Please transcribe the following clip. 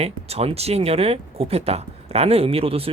전치 행렬을 곱했다 라는 의미로도 쓸.